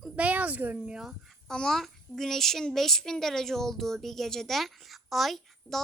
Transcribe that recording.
Beyaz görünüyor. Ama güneşin 5000 derece olduğu bir gecede ay daha